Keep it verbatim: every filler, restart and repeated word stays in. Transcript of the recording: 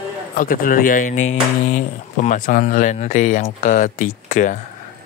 Oke dulur ya, ini pemasangan liner yang ketiga.